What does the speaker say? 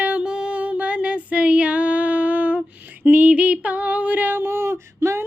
మనసయా, నీవి పావురము.